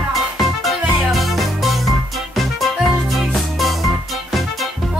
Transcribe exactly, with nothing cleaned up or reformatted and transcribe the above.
这边有，这是巨细。